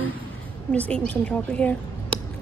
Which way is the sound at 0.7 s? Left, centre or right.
Centre.